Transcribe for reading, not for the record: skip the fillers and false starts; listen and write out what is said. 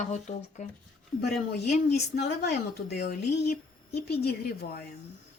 Готовки. Беремо ємність, наливаємо туди олії і підігріваємо.